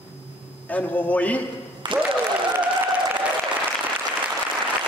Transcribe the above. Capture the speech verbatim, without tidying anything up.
N H H I.